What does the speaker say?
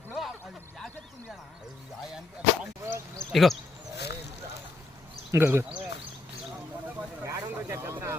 ఇగో ఇంకో ఇగో.